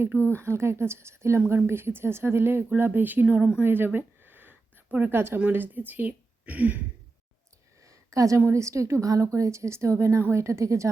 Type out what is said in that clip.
একটু হালকা একটা ছেঁচা দিলাম, কারণ বেশি ছেঁচা দিলে এগুলা বেশি নরম হয়ে যাবে। তারপরে কাঁচামরিচ দিচ্ছি। কাঁচামরিচটা একটু ভালো করে ছেঁচতে হবে, না হয় এটা থেকে।